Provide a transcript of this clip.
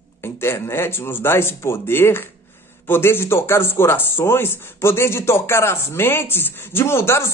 A internet nos dá esse poder, poder de tocar os corações, poder de tocar as mentes, de mudar os